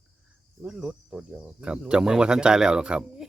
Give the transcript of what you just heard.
มันหลุดตัวเดียว ครับ เจ้ามือว่าท่านจ่ายแล้วหรอกครับ